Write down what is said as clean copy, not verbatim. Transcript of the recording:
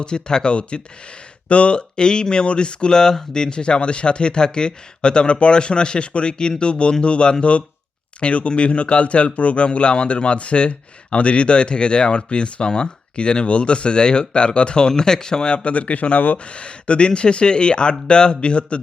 উচিত, থাকা উচিত। তো এই মেমোরিজগুলা দিন শেষে আমাদের সাথেই থাকে। হয়তো আমরা পড়াশোনা শেষ করি, কিন্তু বন্ধু বান্ধব এরকম বিভিন্ন কালচারাল প্রোগ্রামগুলো আমাদের মাঝে, আমাদের হৃদয়ে থেকে যায়। আমার প্রিন্স মামা কি জানি বলতেছে, যাই হোক তার কথা অন্য এক সময় আপনাদেরকে শোনাবো। তো দিন শেষে এই আড্ডা বৃহত্তর।